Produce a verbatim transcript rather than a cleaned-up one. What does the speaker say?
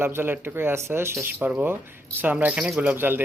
গোলাপ জল একটুকুই আছে, শেষ পর্ব। সো আমরা এখানে গোলাপ জল।